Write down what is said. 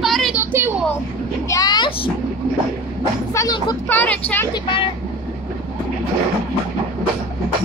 Pary do tyłu, wiesz? Zwaną pod parę czy antyparę.